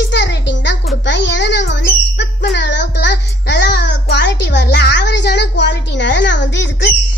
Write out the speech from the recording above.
Star rating தான் கொடுப்பேன். ஏன்னா நாங்கள் வந்து எக்ஸ்பெக்ட் பண்ண அளவுக்குலாம் நல்லா குவாலிட்டி வரல. ஆவரேஜான குவாலிட்டினால நான் வந்து இதுக்கு